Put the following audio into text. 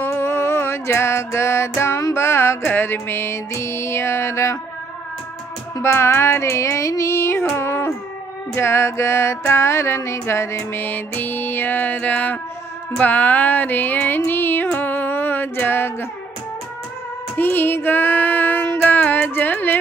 जगदम्बा घर में दियरा बार ऐनी हो, जगतारन घर में दियरा बार ऐनी हो, जग ही गंगा जल।